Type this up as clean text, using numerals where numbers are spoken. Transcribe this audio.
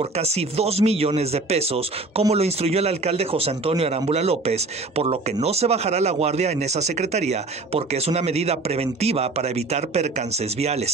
Por casi 2 millones de pesos, como lo instruyó el alcalde José Antonio Arámbula López, por lo que no se bajará la guardia en esa secretaría, porque es una medida preventiva para evitar percances viales.